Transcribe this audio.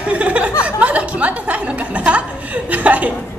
まだ決まってないのかな。はい。